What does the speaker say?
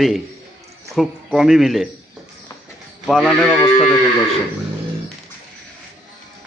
খুব কমই মিলে। পালানের অবস্থা দেখুন দর্শক।